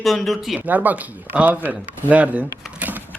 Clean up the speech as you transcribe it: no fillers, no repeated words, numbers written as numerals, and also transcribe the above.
Döndürteyim. Ver bakayım. Aferin. Verdin.